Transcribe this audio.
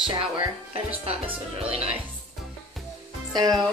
Shower. I just thought this was really nice. So